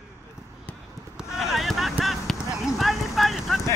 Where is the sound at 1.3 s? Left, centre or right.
Centre.